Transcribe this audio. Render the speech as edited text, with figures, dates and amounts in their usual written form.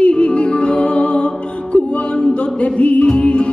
Cuando te vi.